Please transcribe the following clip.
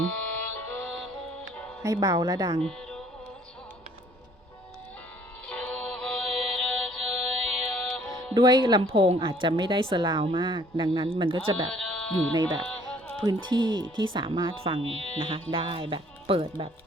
ให้เบาและดัง ด้วยลำโพงอาจจะไม่ได้ surround มาก ดังนั้นมันก็จะแบบอยู่ในแบบพื้นที่ที่สามารถฟังนะคะ ได้แบบเปิดแบบ